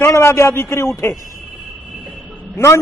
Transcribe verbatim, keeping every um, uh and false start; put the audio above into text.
ત્રણ વાગે આ દીકરી ઉઠે. ન.